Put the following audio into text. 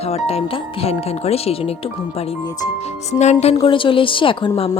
খাওয়ার টাইমটা ঘ্যান ঘ্যান করে, সেই জন্য একটু ঘুম পাড়িয়ে দিয়েছি। স্নান টান করে চলে এসেছি। এখন মাম্মা।